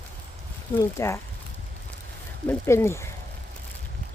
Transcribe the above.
นี่จ้ะ มันเป็น